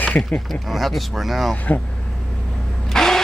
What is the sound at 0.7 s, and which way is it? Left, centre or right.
Speech, centre.